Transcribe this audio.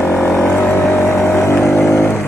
(no speech)